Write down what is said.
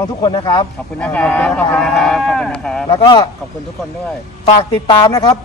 ทุกคนนะครับ ขอบคุณนะครับขอบคุณนะครับขอบคุณนะครับ แล้วก็ ขอบคุณทุกคนด้วย ฝากติดตามนะครับ